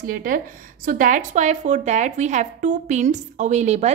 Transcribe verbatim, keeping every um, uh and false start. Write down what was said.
Oscillator. So that's why for that we have two pins available.